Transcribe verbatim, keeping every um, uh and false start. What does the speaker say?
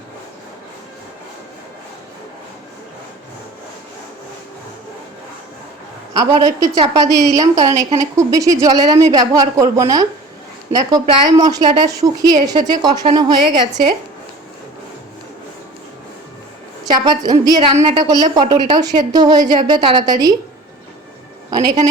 আবারও একটু চাপা দিয়ে দিলাম, কারণ এখানে খুব বেশি জলের আমি ব্যবহার করব না। দেখো প্রায় মশলাটা শুকিয়ে এসেছে, কষানো হয়ে গেছে। চাপা দিয়ে রান্নাটা করলে পটলটাও সেদ্ধ হয়ে যাবে তাড়াতাড়ি, কারণ এখানে।